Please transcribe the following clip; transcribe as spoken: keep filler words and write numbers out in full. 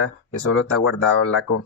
Que solo está guardado la